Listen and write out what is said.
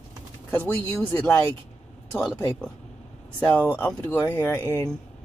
Because we use it like toilet paper. So I'm going to go here and